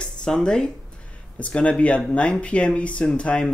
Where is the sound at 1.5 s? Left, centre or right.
Left.